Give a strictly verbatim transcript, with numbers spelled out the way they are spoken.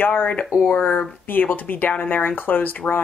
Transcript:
Yard or be able to be down in their enclosed run.